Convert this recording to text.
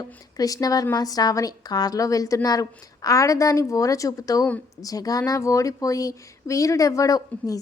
కృష్ణవర్మ, శ్రావణి కారులో వెళ్తున్నారు. ఆడదాని ఓరచూపుతో జగాన ఓడిపోయి వీరుడెవ్వడో.